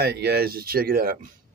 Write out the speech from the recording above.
All right, you guys, just check it out.